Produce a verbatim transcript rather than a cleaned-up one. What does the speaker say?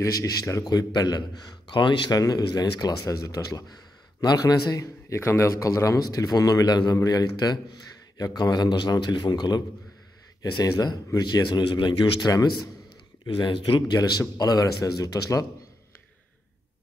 Girish eshiklari qo'yib beriladi. Qolgan ishlarni o'zlaringiz qilasizlar, aziz yurtdoshlar. Narxini esa ekranda yozib qoldiramiz. Telefon nomerlarimiz bilan birgalikda yoqqan vatandoshlarimiz telefon qilib kelsangizlar, mulk egasini o'zi bilan ko'rishtiramiz. O'zlaringiz turib kelishib olaverasizlar, aziz yurtdoshlar.